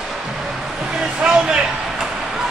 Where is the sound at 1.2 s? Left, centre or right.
Centre.